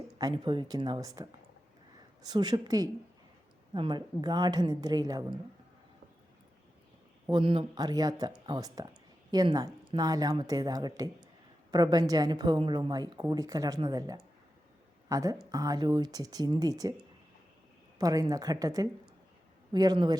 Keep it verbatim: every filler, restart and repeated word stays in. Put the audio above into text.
അനുഭവിക്കുന്ന അവസ്ഥ. സുഷുപ്തി നമ്മൾ ഗാഢനിദ്രയിലാകുന്നു, ഒന്നും അറിയാത്ത അവസ്ഥ. എന്നാൽ നാലാമത്തേതാകട്ടെ പ്രപഞ്ച അനുഭവങ്ങളുമായി കൂടിക്കലർന്നതല്ല. അത് ആലോചിച്ച് ചിന്തിച്ച് പറയുന്ന ഘട്ടത്തിൽ ഉയർന്നു വരുന്ന.